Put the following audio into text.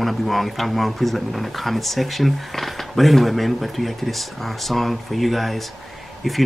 Want to be wrong. If I'm wrong, please let me know in the comment section. But anyway, man, we're about to react to this song for you guys. If you